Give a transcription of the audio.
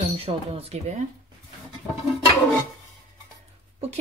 Görmüş olduğunuz gibi. Bu